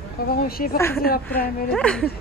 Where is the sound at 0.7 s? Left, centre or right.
Centre.